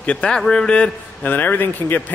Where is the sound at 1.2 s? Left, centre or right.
Left.